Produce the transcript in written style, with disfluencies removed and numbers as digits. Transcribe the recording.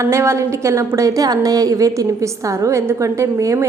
అన్నయ్య వాళ్ళ ఇంటికి వెళ్ళినప్పుడు అయితే అన్నయ్య ఇవే తినిపిస్తారు. ఎందుకంటే మేము